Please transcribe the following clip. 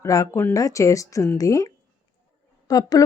రాకుండా చేస్తుంది. పప్పులు.